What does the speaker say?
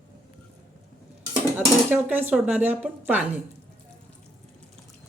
आता याच्यावर काय सोडणार आहे आपण? पाणी.